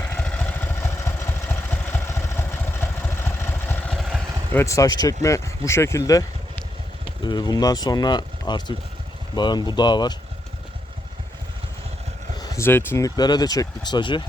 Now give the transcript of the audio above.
Evet, saç çekme bu şekilde. Bundan sonra artık bağın budağı var. Zeytinliklere de çektik sacı.